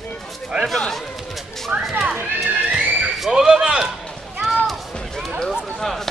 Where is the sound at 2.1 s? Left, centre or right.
Right.